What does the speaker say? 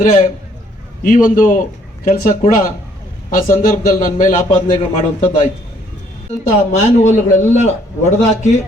ಆದರೆ ಈ ಒಂದು ಕೆಲಸ ಕೂಡ ಆ ಸಂದರ್ಭದಲ್ಲಿ ನನ್ನ ಮೇಲೆ ಆಪಾದನೆಗಳು ಮಾಡುವಂಥದ್ದಾಯ್ತು. ಅಂತ ಮ್ಯಾನುವಲ್ಗಳೆಲ್ಲ ಒಡೆದಾಕಿ.